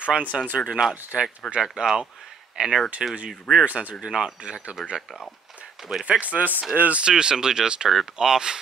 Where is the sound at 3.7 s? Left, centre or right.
Right.